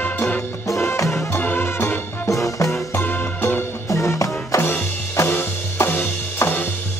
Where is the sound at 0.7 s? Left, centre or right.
Left.